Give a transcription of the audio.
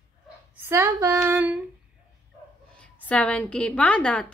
7। 7 के बाद आता।